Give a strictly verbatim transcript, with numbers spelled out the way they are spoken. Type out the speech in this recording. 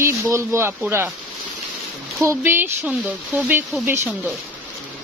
কি বলবো আপুরা, খুবই সুন্দর, খুবই খুবই সুন্দর।